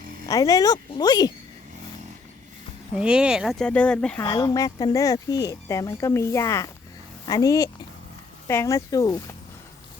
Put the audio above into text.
ไปเลยลูกลุย นี่เราจะเดินไปหาลุงแม็กกันเด้อพี่ แต่มันก็มีหญ้า อันนี้แปลงนะจู